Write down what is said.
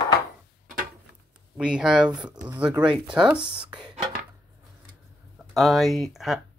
We have the Great Tusk. I